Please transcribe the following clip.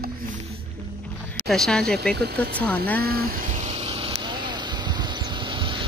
Tại sao chị bé có tốt thỏ na.